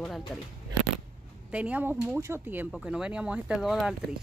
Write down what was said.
Dollar Tree. Teníamos mucho tiempo que no veníamos a este Dollar Tree.